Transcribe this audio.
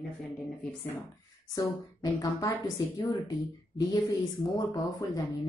NFA and NF epsilon. So when compared to security, DFA is more powerful than